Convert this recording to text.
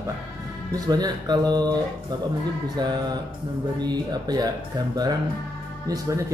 Pak. Ini sebenarnya kalau Bapak mungkin bisa memberi apa ya gambaran ini sebenarnya.